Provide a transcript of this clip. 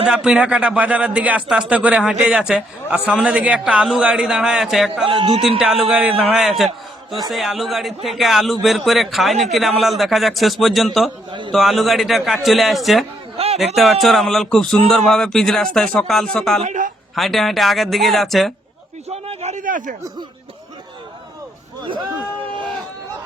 যা পিঁড়াকাটা বাজারের দিকে আস্তে আস্তে করে হাঁটে যাচ্ছে। আর সামনের দিকে একটা আলু গাড়ি দাঁড়ায় আছে, একটা আলু, দু তিনটে আলু গাড়ি দাঁড়ায় আছে। তো সেই আলু গাড়ির থেকে আলু বের করে খায় নাকি রামলাল, দেখা যাক শেষ পর্যন্ত। তো আলু গাড়িটার কাজ চলে আসছে, দেখতে পাচ্ছ রামলাল খুব সুন্দরভাবে পিচ রাস্তায় সকাল সকাল হাঁটে হাঁটে আগের দিকে যাচ্ছে। পিছনে গাড়িতে আছে।